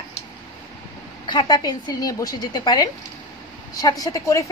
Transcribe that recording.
খাতা পেন্সিল নিয়ে বসে যেতে পারেন, সাথে সাথে করে।